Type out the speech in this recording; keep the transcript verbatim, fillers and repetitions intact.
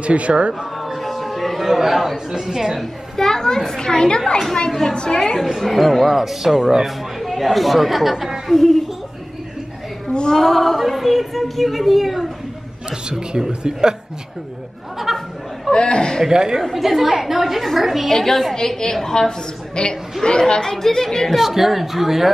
Too sharp? Alex, this is Tim. That looks kind of like my picture. Oh wow, so rough. So cool. Whoa, Lucy, it's so cute with you. It's so cute with you. Juliet. I got you? It didn't like, no, it didn't hurt me. It goes, it, it huffs, it, it huffs. I didn't make You're scaring Juliet.